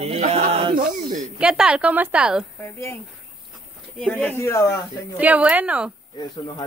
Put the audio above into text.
Días. ¿Qué tal? ¿Cómo ha estado? Pues bien. Bien, bien. Bendecida va, señor. Qué bueno. Eso nos